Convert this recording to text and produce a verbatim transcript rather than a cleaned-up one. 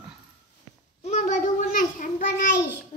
હું બધું બનાવીશ અને બનાવીશ.